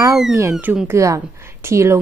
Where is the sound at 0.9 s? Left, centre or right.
Right.